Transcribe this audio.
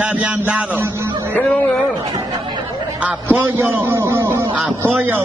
Habían dado. Apoyo, apoyo.